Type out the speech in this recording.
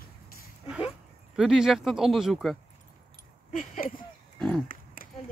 Buddy zegt dat onderzoeken.